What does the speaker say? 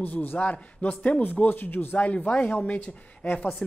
Usar, nós temos gosto de usar, ele vai realmente facilitar.